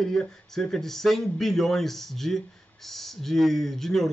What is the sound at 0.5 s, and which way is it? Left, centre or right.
A man's voice, centre.